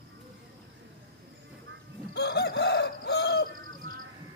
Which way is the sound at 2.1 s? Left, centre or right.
Left.